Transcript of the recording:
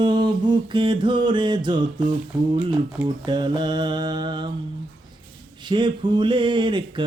বুকে ধরে যত ফুল ফোটালাম, সে ফুলের।